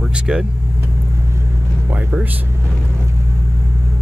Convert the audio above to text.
Works good. Wipers.